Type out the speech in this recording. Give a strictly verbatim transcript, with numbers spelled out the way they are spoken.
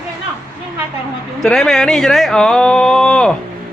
จะได้ไหมอันนี้จะได้อ๋อ